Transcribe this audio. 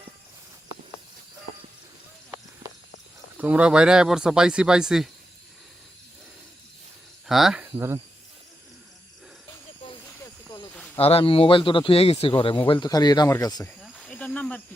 তোমরা বাইরে আয় পড়ছো, পাইছি পাইছি। হ্যাঁ ধরেন। আর আমি মোবাইল তোটা থুয়ে গেছি ঘরে, মোবাইল তো খালি এটা আমার কাছে। এটার নাম্বার কি?